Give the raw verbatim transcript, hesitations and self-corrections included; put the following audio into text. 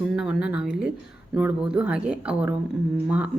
ಸುಣ್ಣವನ್ನು ನಾವಿಲ್ಲಿ ನೋಡಬಹುದು. ಹಾಗೆ ಅವರು.